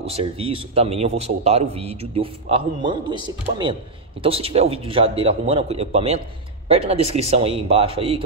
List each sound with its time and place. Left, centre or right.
0.0 s a man's voice: right